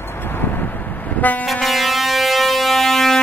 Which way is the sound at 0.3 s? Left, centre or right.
Left.